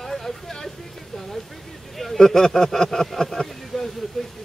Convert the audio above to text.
I figured that. I figured you guys were thinking.